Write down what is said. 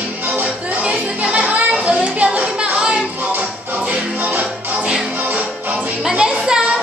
Lucas, look at my arms. Olivia, look at my arms. Vanessa.